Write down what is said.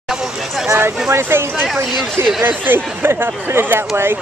Do you want to say anything for YouTube? Let's see. Put it that way.